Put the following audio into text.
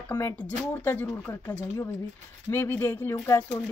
Comment जरूर ते जरूर करके जाइयो बेबे, मैं भी देख लूँ कैसे।